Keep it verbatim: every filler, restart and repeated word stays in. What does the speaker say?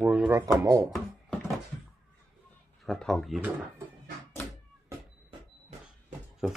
我有点感冒，还淌鼻涕。这。